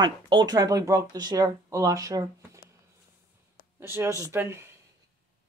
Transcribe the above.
My old trampoline broke this year, or last year. This year's has been.